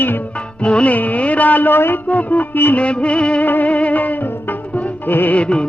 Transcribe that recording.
মনের আলোয় কবু কি নেভে? এরই।